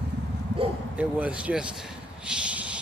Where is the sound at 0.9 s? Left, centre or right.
Centre.